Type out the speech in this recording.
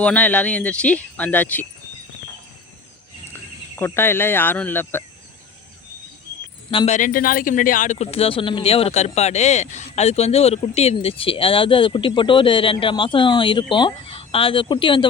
போனால் எல்லோரும் எந்திரிச்சு வந்தாச்சு. கொட்டாயில் யாரும் இல்லை. இப்போ நம்ம 2 நாளைக்கு முன்னாடி ஆடு கொடுத்ததா சொன்னோம் இல்லையா, ஒரு கருப்பாடு. அதுக்கு வந்து ஒரு குட்டி இருந்துச்சு. அதாவது அது குட்டி போட்டு ஒரு 2.5 மாதம் இருக்கும். அது குட்டி வந்து.